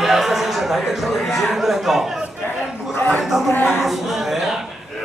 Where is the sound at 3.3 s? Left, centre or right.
Centre.